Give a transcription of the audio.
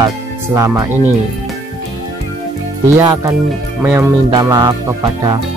selama ini. Dia akan meminta maaf kepada